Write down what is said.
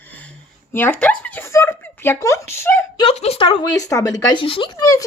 Nie, jak teraz będzie Florpip, ja kończę i odinstalowuję Stumble Guys. Już nigdy więcej.